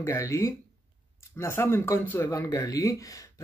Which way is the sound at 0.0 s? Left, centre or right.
Left.